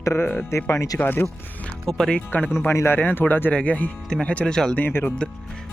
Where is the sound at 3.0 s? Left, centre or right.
Left.